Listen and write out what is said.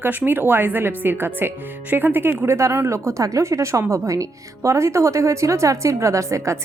কাশ্মীর ও আইজল এফসির কাছে। সেখান থেকে ঘুরে দাঁড়ানোর লক্ষ্য থাকলেও সেটা সম্ভব হয়নি। পরাজিত হতে হয়েছিল চার্চিল ব্রাদার্সের কাছে।